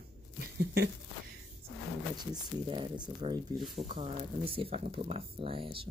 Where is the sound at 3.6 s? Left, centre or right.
Centre.